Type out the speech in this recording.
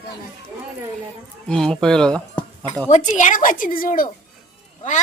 30,000 కదా అటు. వచ్చి వెనకొచ్చింది చూడు.